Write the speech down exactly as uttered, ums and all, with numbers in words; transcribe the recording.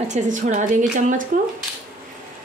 अच्छे से छुड़ा देंगे चम्मच को।